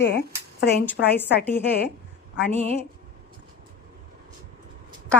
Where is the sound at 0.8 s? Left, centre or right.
Centre.